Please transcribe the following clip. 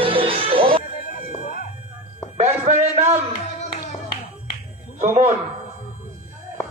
ব্যাটসম্যানের নাম সুমন।